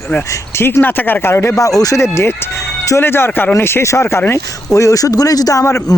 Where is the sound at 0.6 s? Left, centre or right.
Left.